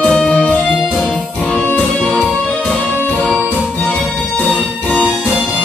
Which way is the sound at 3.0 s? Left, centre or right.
Left.